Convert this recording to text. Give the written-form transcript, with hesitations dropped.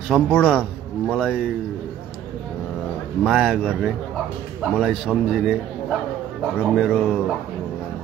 सम्पूर्ण मलाई माया गर्ने, मलाई सम्झिने र मेरो।